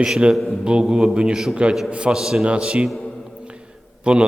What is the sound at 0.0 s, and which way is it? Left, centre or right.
A man's voice, centre.